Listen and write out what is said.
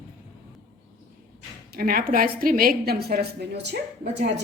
અને આપણો આઈસ્ક્રીમ એકદમ સરસ બન્યો છે બજાર.